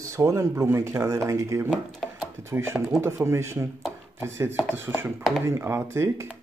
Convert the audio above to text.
Sonnenblumenkerne reingegeben. Die tue ich schön drunter vermischen. Bis jetzt wird das so schön puddingartig.